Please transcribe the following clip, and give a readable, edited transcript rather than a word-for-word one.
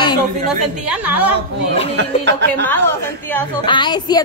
Sofi no sentía nada, ni lo quemado sentía Sofi. Ay, sí.